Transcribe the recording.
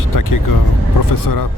Takiego profesora.